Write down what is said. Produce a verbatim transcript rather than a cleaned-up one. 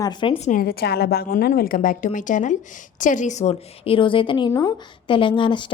Friends, నేనైతే చాలా బాగున్నాను. Welcome back to my channel Cherry's World. ఈరోజైతే నేను తెలంగాణ.